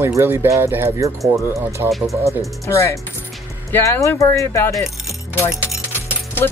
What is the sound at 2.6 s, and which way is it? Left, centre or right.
Speech, left.